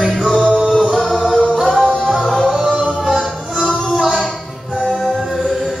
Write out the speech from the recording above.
Gold, but the white bird.